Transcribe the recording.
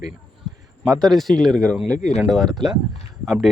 அப்படின்னு. மற்ற டிஸ்ட்ரிக்டில் இருக்கிறவங்களுக்கு 2 வாரத்தில் அப்டேட்.